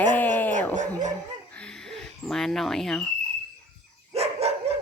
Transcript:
แล้ว มาหน่อยเฮา